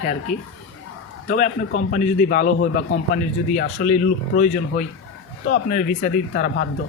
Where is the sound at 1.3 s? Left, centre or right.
Left.